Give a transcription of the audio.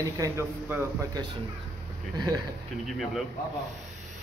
Any kind of percussion. Okay. Can you give me a blow?